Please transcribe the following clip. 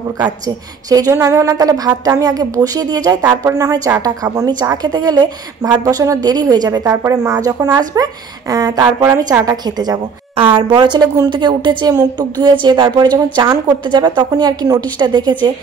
কাচছে। সেই জন্য আমি ভাবলাম তাহলে ভাতটা আমি আগে বসিয়ে দিয়ে যাই, তারপরে না হয় চাটা খাবো। আমি চা খেতে গেলে ভাত বসানোর দেরি হয়ে যাবে, তারপরে মা যখন আসবে তারপর আমি চাটা খেতে যাব। আর বড় ছেলে ঘুম থেকে উঠেছে, মুখ টুক ধুয়েছে, তারপরে যখন চান করতে যাবে তখনই আর কি নোটিশটা দেখেছে।